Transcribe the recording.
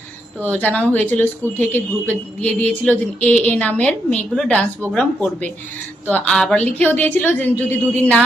তো জানানো হয়েছিল স্কুল থেকে, গ্রুপে দিয়ে দিয়েছিল যে এ এ নামের মেয়েগুলো ডান্স প্রোগ্রাম করবে। তো আবার লিখেও দিয়েছিল যে যদি দুদিন না